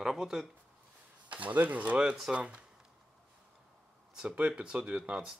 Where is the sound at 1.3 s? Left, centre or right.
Right.